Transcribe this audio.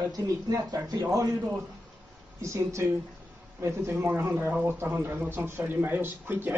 Till mitt nätverk. För jag har ju då i sin tur, jag vet inte hur många hundra, jag har 800 eller något som följer mig och så skickar jag.